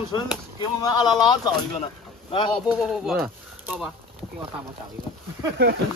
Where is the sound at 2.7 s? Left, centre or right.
Centre.